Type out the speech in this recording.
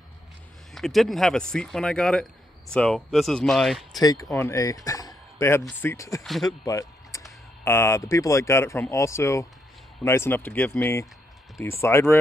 It didn't have a seat when I got it, so this is my take on a bad seat. But the people I got it from also were nice enough to give me these side rails.